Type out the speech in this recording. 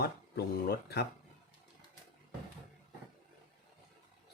สปรุงรสครับ